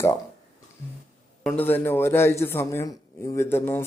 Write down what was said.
അതുകൊണ്ട് തന്നെ ഒരാഴ്ച സമയം ഈ വിതരണം.